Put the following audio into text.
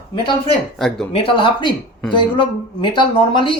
Metal frame, একদম। Metal half rim. তো এগুলো মেটাল নর্মালি।